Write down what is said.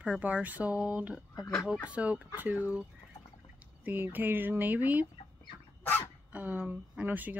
Per bar sold of the Hope Soap to the Cajun Navy. I know she